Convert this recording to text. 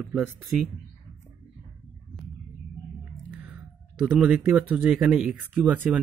Plus 3। তো তোমরা দেখতে পাচ্ছ যে এখানে এক্স কিউব আছে, মানে।